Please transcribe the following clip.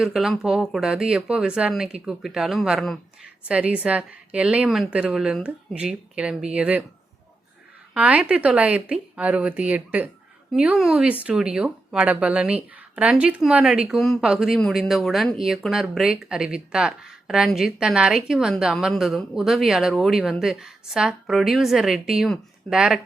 வெளியூருக்கெல்லாம் போகக்கூடாது. எப்போ விசாரணைக்கு கூப்பிட்டாலும் வரணும். சரி sir. Ellaiyamman தெருவிலிருந்து jeep கிளம்பியது. 1968 New movie studio, Vadapalani. Ranjith Kumar நடிக்கும் பகுதி முடிந்தவுடன் இயக்குனர் பிரேக் அறிவித்தார். ரஞ்சித் தன் அறைக்கு வந்து அமர்ந்ததும் உதவியாளர் ஓடி வந்து, சார், ப்ரொடியூசர் ரெட்டியும் டைரக்டர்.